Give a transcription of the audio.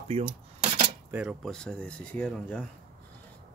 Pero pues se deshicieron ya.